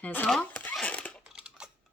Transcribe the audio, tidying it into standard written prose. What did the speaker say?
그래서.